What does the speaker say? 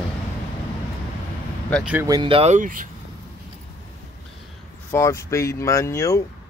Electric windows, 5-speed manual.